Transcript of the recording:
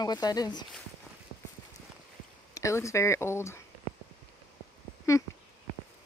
What that is. It looks very old.